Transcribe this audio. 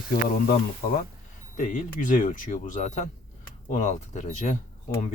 Yapıyorlar ondan mı falan? Değil. Yüzey ölçüyor bu zaten. 16 derece, 11.